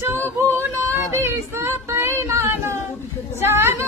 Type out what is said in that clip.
शोभून दिसतै नान शान.